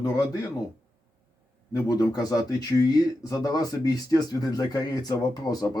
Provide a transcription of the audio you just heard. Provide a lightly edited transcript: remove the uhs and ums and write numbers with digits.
Родину, не будемо казати чию, задала собі естественный для корейця вопрос, а.